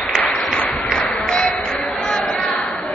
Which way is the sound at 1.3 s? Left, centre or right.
Centre.